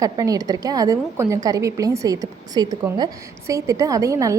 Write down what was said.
Cut பண்ணி எடுத்திருக்கேன். அதுவும் கொஞ்சம் கறிவேப்பிலையும் சேர்த்துக்கோங்க. சேர்த்துட்டு அதையும் நல்லா